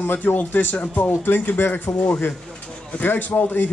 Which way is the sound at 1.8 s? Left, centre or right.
Left.